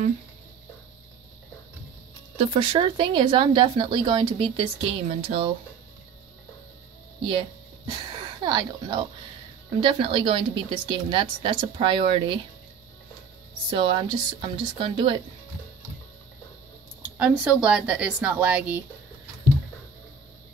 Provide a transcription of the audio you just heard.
The for sure thing is I'm definitely going to beat this game until... Yeah. I don't know. I'm definitely going to beat this game. That's a priority. So I'm just gonna do it. I'm so glad that it's not laggy.